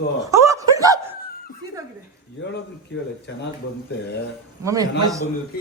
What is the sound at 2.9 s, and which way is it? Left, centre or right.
Speech, left.